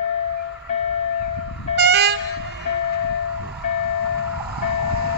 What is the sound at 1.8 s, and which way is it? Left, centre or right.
Train, right.